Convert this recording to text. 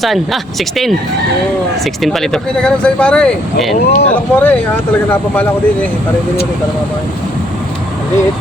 Ah, 16. 16 pala ito. Pag pinaghanap sa'yo, pare. Ayan. Alok mo rin. Ah, talaga napamala ko din eh. Pare, din rin para mamay. Liit.